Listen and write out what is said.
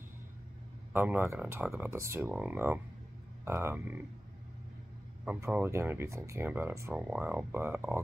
I'm not going to talk about this too long, though. I'm probably going to be thinking about it for a while, but I'll